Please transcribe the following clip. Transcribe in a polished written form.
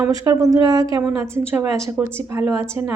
নমস্কার বন্ধুরা, কেমন আছেন সবাই? আশা করছি ভালো আছেন।